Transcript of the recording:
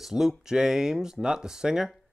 Luke James, not the singer.